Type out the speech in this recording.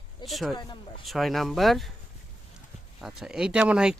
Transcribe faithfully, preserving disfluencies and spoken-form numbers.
ছয়। ছয় নাম্বার। আচ্ছা, এইটা মনে হয়।